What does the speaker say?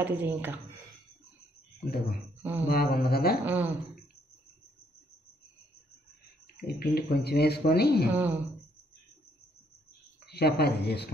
ఇంకా ఇదిగో బాగుంది కదా. ఈ పిండి కొంచెం వేసుకొని చపాతీ చేసుకుంటాం.